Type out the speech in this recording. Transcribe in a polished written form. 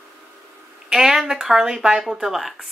And the Carli Bybel Deluxe.